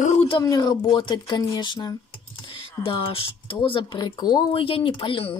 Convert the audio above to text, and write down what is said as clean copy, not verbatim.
Круто мне работать, конечно. Да, что за приколы, я не пойму.